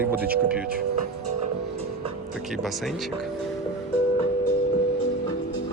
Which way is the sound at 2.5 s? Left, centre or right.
Centre.